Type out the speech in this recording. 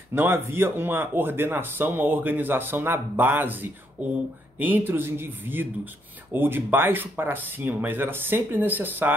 Não havia uma ordenação, uma organização na base ou entre os indivíduos, ou de baixo para cima, mas era sempre necessário.